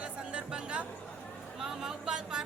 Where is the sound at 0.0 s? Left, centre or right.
Right.